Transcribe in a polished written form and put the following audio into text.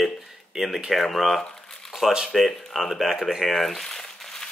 In the camera, clutch fit on the back of the hand.